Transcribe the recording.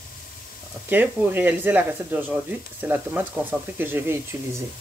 Ok, pour réaliser la recette d'aujourd'hui, c'est la tomate concentrée que je vais utiliser.